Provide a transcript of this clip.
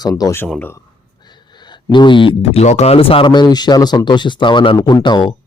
సంతోషం ఉండదు. నువ్వు ఈ లోకానుసారమైన విషయాలు సంతోషిస్తావని అనుకుంటావు.